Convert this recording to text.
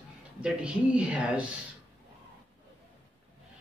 That he has.